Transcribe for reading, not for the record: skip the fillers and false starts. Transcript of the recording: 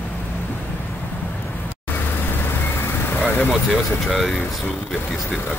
A emocije i osjećaji su uvijek isti, tako.